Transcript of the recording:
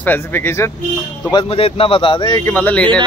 Specification, तो बस मुझे इतना बता दे कि मतलब लेने।